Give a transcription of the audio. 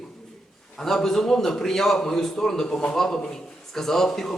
Вона, безумовно, прийняла б мою сторону, допомогла б мені, сказала б тихо.